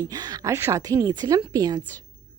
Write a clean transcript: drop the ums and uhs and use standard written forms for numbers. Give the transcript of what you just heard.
আর সাথে নিয়েছিলাম পেঁয়াজ।